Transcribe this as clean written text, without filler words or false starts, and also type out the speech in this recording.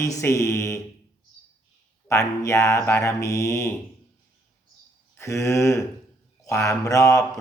ที่สี่ ปัญญาบารมี คือความรอบ